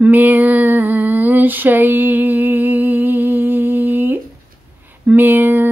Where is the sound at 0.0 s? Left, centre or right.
Right.